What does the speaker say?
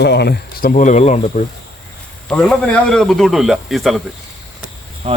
വെള്ളമാണ്, ഇഷ്ടംപോലെ വെള്ളമുണ്ട് എപ്പോഴും. ആ വെള്ളത്തിന് യാതൊരു ബുദ്ധിമുട്ടുമില്ല ഈ സ്ഥലത്ത്.